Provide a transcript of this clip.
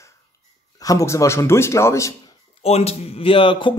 Hamburg sind wir schon durch, glaube ich. Und wir gucken.